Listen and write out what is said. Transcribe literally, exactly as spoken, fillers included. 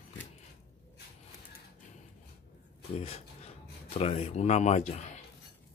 Pues trae una malla.